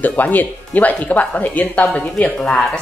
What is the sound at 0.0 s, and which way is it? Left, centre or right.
Speech, left.